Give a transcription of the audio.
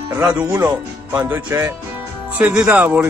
Raduno, quando c'è. C'è di tavoli.